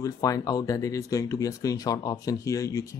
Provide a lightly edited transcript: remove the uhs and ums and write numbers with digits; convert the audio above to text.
Will find out that there is going to be a screenshot option here. You can